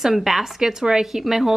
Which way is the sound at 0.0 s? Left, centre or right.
Centre.